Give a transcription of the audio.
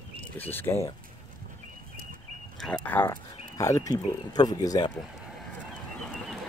It's a scam. How do people, perfect example.